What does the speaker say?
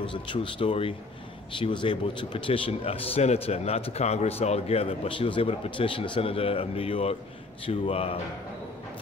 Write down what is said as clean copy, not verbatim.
Was a true story. She was able to petition a senator, not to Congress altogether, but she was able to petition the senator of New York to